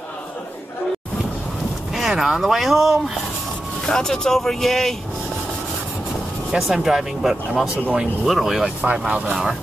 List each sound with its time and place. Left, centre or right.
2.0 s speech: centre
3.8 s speech: centre
6.5 s speech: centre
8.9 s speech: centre